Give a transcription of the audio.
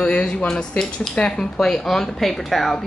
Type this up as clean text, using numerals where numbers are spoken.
Is you want to sit your stamping plate on the paper towel.